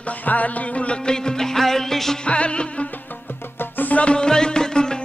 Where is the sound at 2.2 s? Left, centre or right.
Left.